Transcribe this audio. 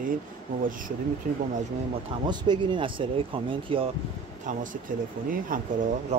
این مواجه شده می‌تونید با مجموعه ما تماس بگیرین از طریق کامنت یا تماس تلفنی. همکارا.